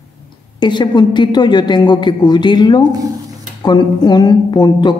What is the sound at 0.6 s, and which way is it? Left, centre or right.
A woman's voice, centre.